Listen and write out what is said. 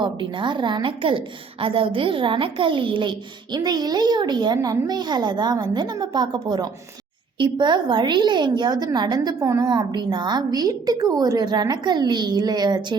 அப்படின்னா ரணக்கல், அதாவது ரணக்கல் இலை. இந்த இலையோடைய நன்மைகளை தான் வந்து நம்ம பார்க்க போகிறோம். இப்போ வழியில் எங்கேயாவது நடந்து போனோம் அப்படின்னா வீட்டுக்கு ஒரு ரணக்கல்லி இலை.